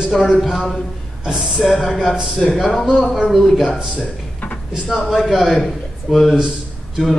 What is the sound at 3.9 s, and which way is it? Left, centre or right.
Drawer open or close, left.